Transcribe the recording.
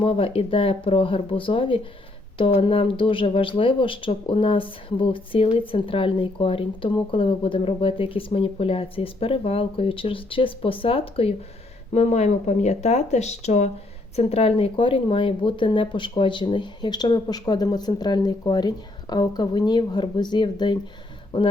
Мова йде про гарбузові, то нам дуже важливо, щоб у нас був цілий центральний корінь. Тому, коли ми будемо робити якісь маніпуляції з перевалкою чи з посадкою, ми маємо пам'ятати, що центральний корінь має бути не пошкоджений. Якщо ми пошкодимо центральний корінь, а у кавунів, гарбузів, динь у нас